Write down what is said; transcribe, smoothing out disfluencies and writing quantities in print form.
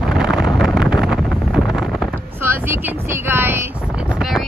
So as you can see guys, it's very